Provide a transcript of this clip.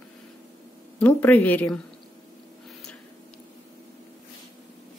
Ну, проверим.